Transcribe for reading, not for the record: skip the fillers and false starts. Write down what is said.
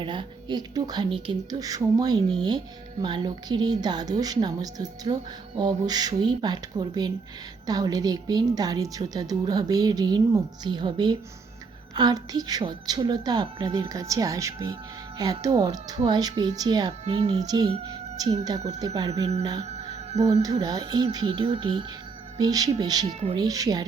একটুখানি কিন্তু সময় নিয়ে মা লক্ষ্মীর এই দ্বাদশ নামস্তোত্র অবশ্যই পাঠ করবেন। তাহলে দেখবেন দারিদ্রতা দূর হবে, ঋণ মুক্তি হবে, আর্থিক সচ্ছলতা আপনাদের কাছে আসবে। এত অর্থ আসবে যে আপনি নিজেই চিন্তা করতে পারবেন না। বন্ধুরা, এই ভিডিওটি বেশি বেশি করে শেয়ার।